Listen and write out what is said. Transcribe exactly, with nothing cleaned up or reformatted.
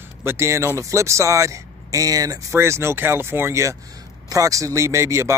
But then on the flip side, and Fresno, California, approximately maybe about